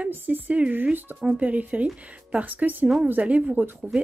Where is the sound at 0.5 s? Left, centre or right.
Right.